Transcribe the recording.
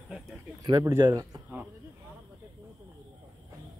ഇതാ പിടിച്ചായിരുന്നു.